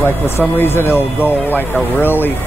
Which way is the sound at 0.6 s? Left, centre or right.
Left.